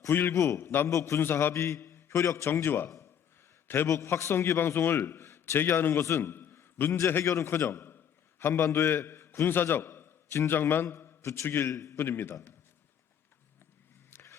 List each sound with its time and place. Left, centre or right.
0.1 s a man's voice: left
0.3 s a man's voice: left
0.6 s a man's voice: left
0.9 s a man's voice: left
1.2 s a man's voice: left
1.5 s a man's voice: left
2.6 s a man's voice: left
3.8 s a man's voice: left
7.3 s a man's voice: left
7.5 s a sound: left
8.6 s a man's voice: left
11.4 s a man's voice: left
11.7 s a man's voice: left
11.9 s a man's voice: left